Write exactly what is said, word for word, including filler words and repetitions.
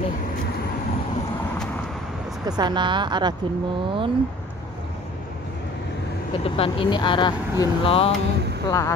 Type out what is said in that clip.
Nih. Terus ke sana arah Tuen Mun. Ke depan ini arah Yuen Long Plaza.